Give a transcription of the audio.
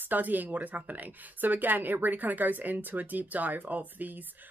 Studying what is happening. So again, it really kind of goes into a deep dive of these